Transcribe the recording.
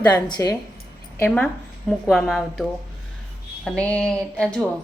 દાન છે એમાં મૂકવામાં આવતો. અને આ જુઓ.